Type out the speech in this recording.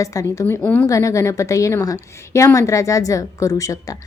असताना तुम्ही ओम गण गणपतये नमः या मंत्राचा जप करू शकता.